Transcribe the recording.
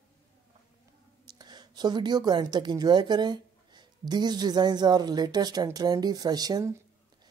So video को and तक enjoy करें। These designs are latest and trendy fashion.